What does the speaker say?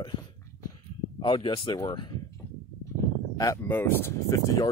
I would guess they were at most 50 yards.